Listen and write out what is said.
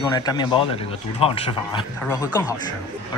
用来沾面包的这个独创吃法啊，他说会更好吃。